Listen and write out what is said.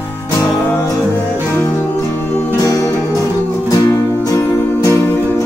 Hallelujah.